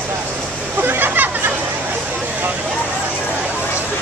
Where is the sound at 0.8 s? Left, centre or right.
Right.